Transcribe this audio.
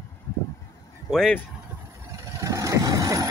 Wave.